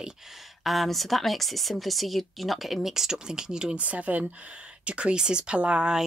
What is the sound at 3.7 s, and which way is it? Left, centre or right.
Speech, right.